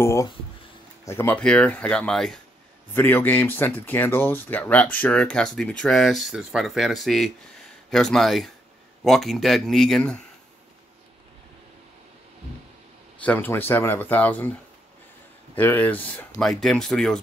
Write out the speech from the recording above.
Cool. I come up here, I got my video game scented candles. I got Rapture, Casa Dimitrescu, there's Final Fantasy. Here's my Walking Dead Negan. 727 out of 1,000. Here is my Dim Studios.